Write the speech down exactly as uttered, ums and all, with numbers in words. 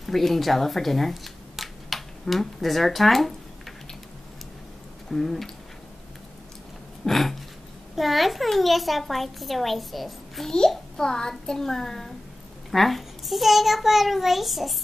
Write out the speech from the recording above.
We're eating Jello for dinner. Hmm? Dessert time? Mm. No, I'm putting this up right to the races. You bought the mom. Huh? She said I got for the races.